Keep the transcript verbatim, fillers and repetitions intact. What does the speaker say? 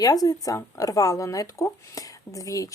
В'язується, рвало нитку двічі.